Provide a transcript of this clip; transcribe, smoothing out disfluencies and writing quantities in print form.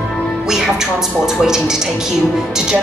We have transports waiting to take you to General.